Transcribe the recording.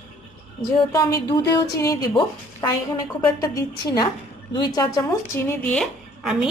যেহেতু আমি দুধেও চিনি দিব তাই এখানে খুব একটা দিচ্ছি না। 2 চা চামচ চিনি দিয়ে আমি।